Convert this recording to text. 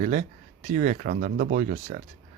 Ile TV ekranlarında boy gösterdi.